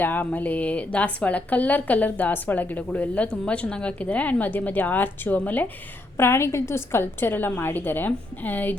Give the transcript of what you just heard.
ಆಮೇಲೆ ದಾಸವಾಳ, colour colour ದಾಸವಾಳ ಗಿಡಗಳು ಎಲ್ಲ ತುಂಬ ಚೆನ್ನಾಗಿ ಹಾಕಿದ್ದಾರೆ. ಆ್ಯಂಡ್ ಮಧ್ಯೆ ಮಧ್ಯೆ ಆರ್ಚು, ಆಮೇಲೆ ಪ್ರಾಣಿಗಳದ್ದು ಸ್ಕಲ್ಪ್ಚರ್ ಎಲ್ಲ ಮಾಡಿದ್ದಾರೆ. ಇದು.